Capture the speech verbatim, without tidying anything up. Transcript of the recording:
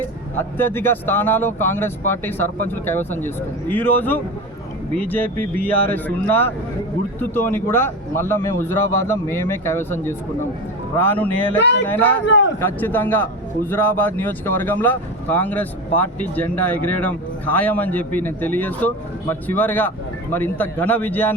అత్యధిక స్థానాలు కాంగ్రెస్ పార్టీ సర్పంచులు కైవసం చేసుకుంది. ఈరోజు బీజేపీ, బీఆర్ఎస్ ఉన్న గుర్తుతోని కూడా మళ్ళీ మేము హుజురాబాద్లో మేమే కైవసం చేసుకున్నాం. రాను ఏ ఎలక్షన్ అయినా ఖచ్చితంగా హుజురాబాద్ నియోజకవర్గంలో కాంగ్రెస్ పార్టీ జెండా ఎగిరేయడం ఖాయమని చెప్పి నేను తెలియజేస్తూ, మరి చివరిగా మరి ఇంత ఘన విజయాన్ని.